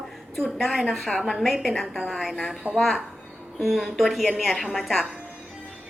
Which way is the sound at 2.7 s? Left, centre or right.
Right.